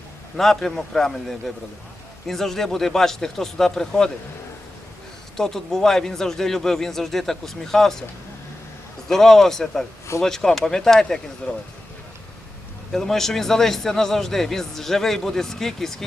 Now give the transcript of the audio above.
Напрямок правильний вибрали. Він завжди буде бачити, хто сюди приходить, хто тут буває, він завжди любив, він завжди так усміхався, здоровався так кулачком. Пам'ятаєте, як він здоровався? Я думаю, що він залишиться назавжди. Він живий буде скільки, скільки.